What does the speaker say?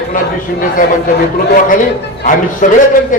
एकनाथजी शिंदे साहेबांच्या नेतृत्वाखाली आम्ही सगळेजण.